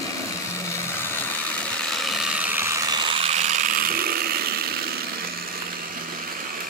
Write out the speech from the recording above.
(no speech)